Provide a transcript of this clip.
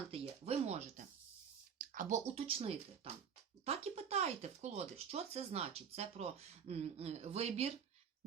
Є. Ви можете або уточнити там. Так і питайте в колоди, що це значить. Це про вибір.